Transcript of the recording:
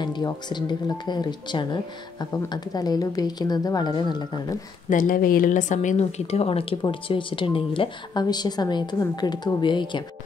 Anti ഓക്സിഡൻറ്റുകളൊക്കെ റിച്ചാണ്. അപ്പം അത് തലയിൽ ഉപയോഗിക്കുന്നത് വളരെ നല്ലതാണ്. നല്ല വെയിലുള്ള സമയം നോക്കിയിട്ട് ഉണക്കി പൊടിച്ച് വെച്ചിട്ടുണ്ടെങ്കിൽ ആവശ്യ സമയത്ത് നമുക്കെടുത്ത് ഉപയോഗിക്കാം.